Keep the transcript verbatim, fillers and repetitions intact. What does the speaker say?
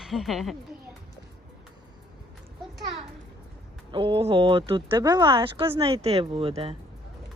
Отам. Ого, тут тебе важко знайти буде.